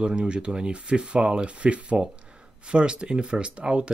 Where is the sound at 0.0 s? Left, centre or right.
Right.